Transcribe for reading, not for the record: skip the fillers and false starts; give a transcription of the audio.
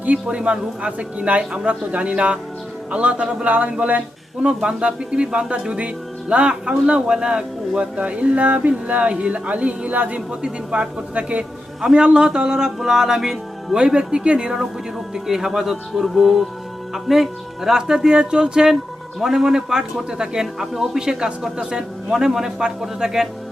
কি পরিমাণ রোগ আছে কি নাই আমরা তো জানি না। আল্লাহ তাআলা রাব্বুল আলামিন বলেন, কোন বান্দা, পৃথিবীর বান্দা যদি লা হাওলা ওয়ালা কুওয়াতা ইল্লা বিল্লাহিল আলিয়্যিল আযীম প্রতিদিন পাঠ করতে থাকে, আমি আল্লাহ তাআলা রাব্বুল আলামিন ওই ব্যক্তিকে 99টি রোগ থেকে হেফাজত করব। আপনি রাস্তা দিয়ে চলছেন, মনে মনে পাঠ করতে থাকেন। আপনি অফিসে কাজ করতেছেন, মনে মনে পাঠ করতে থাকেন।